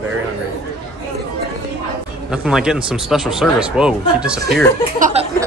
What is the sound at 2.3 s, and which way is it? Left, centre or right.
Speech, centre.